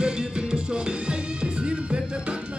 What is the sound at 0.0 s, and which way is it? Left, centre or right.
Music, centre.